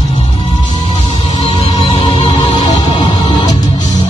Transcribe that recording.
(no speech)